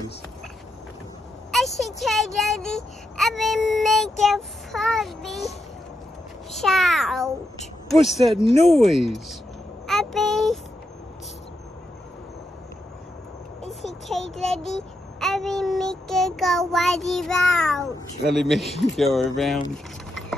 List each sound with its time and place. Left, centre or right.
1.5 s a sound: centre
2.0 s child singing: centre
6.5 s child singing: centre
14.0 s child singing: centre
14.6 s speech: left
15.1 s child singing: centre
19.7 s vehicle: centre